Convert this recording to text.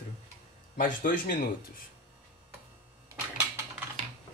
Mais 2 minutos.